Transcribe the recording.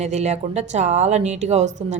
అనేది లేకుండా చాలా నీట్గా వస్తుంది.